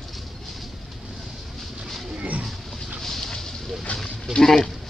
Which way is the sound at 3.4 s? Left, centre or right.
Centre.